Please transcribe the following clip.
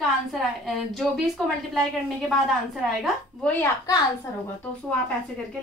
Answer आए, जो भी इसको मल्टीप्लाई करने के बाद आंसर आएगा वही आपका आंसर होगा। तो उसको आप ऐसे करके।